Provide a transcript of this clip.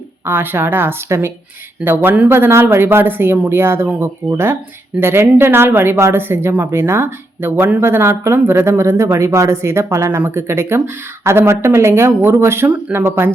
ஆஷாட அஷ்டமி. இந்த 9 நாள் வழிபாடு செய்ய முடியாதவங்க கூட இந்த 2 நாள் வழிபாடு செஞ்சோம் அப்படின்னா இந்த 9 நாட்களும் விரதம் இருந்து வழிபாடு செய்த பலன் நமக்கு கிடைக்கும். அது மட்டும் இல்லைங்க, ஒரு வருஷம் நம்ம பஞ்ச